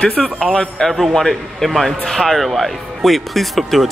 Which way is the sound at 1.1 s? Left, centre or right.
Centre.